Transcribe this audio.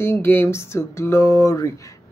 Games to Glory.